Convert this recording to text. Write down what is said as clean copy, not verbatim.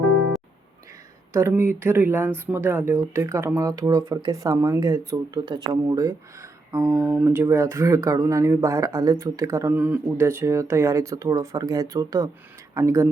तर मी इथे रिलायन्समध्ये आले होते, कारण मला थोडंफार काही सामान घ्यायचं होतं, त्याच्यामुळे म्हणजे वेळात वेळ काढून आणि मी बाहेर आलेच होते, कारण उद्याच्या तयारीचं थोडंफार घ्यायचं होतं आणि.